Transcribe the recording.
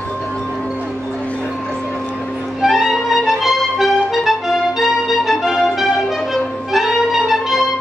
(no speech)